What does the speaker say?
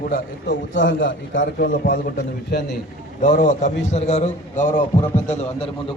కూడా ఎంతో ఉత్సాహంగా ఈ కార్యక్రమంలో పాల్గొంటున్న విషయాన్ని గౌరవ కమిషనర్ గారు, గౌరవ పుర పెద్దలు అందరి ముందు.